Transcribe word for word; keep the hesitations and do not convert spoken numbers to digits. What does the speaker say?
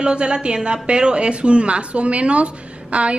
Los de la tienda, pero es un más o menos. Hay